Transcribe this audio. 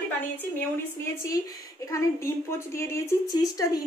বানিয়েছি, মেয়োনিজ নিয়েছি, এখানে ডিম পোচ দিয়ে দিয়েছি, চিজটা দিই।